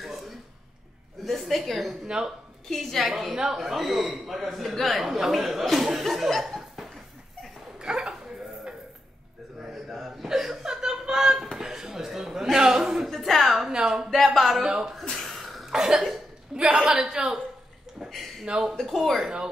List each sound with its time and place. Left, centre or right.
1.2 s a sound: centre
2.0 s a woman's voice: centre
2.7 s a man's voice: centre
7.8 s a sound: centre
9.7 s chuckle: centre
11.5 s a sound: centre
13.7 s a woman's voice: centre
14.1 s a man's voice: centre
14.6 s a woman's voice: centre
15.0 s cough: centre
16.5 s a woman's voice: right
17.0 s a woman's voice: centre
18.4 s a woman's voice: centre
18.8 s a man's voice: centre